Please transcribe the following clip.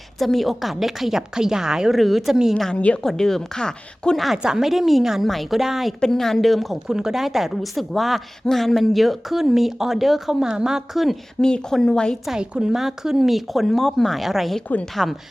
จะมีโอกาสได้ขยับขยายหรือจะมีงานเยอะกว่าเดิมค่ะ คุณอาจจะไม่ได้มีงานใหม่ก็ได้ เป็นงานเดิมของคุณก็ได้แต่รู้สึกว่างานมันเยอะขึ้น มีออเดอร์เข้ามามากขึ้น มีคนไว้ใจคุณมากขึ้น มีคนมอบหมายอะไรให้คุณทำ